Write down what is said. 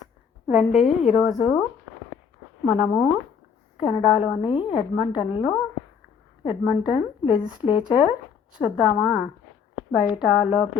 రండి, ఈరోజు మనము కెనడాలోని ఎడ్మంటన్ లెజిస్లేచర్ చూద్దామా? బయట లోపల.